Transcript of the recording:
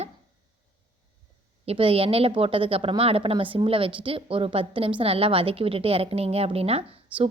இப்போ எண்ணெயில் போட்டதுக்கப்புறமா அடுப்பை நம்ம சிம்மில் வச்சுட்டு ஒரு 10 நிமிஷம் நல்லா வதக்கி விட்டுட்டு இறக்குனீங்க அப்படின்னா.